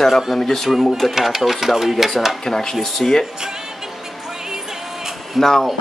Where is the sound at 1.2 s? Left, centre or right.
Centre.